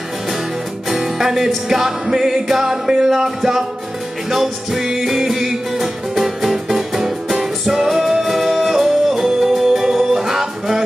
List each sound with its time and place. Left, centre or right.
0.8 s music: centre